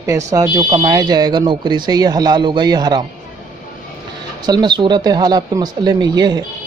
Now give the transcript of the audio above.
पैसा जो कमाया जाएगा नौकरी से ये हलाल होगा या हराम। असल में सूरत हाल आपके मसले में ये है।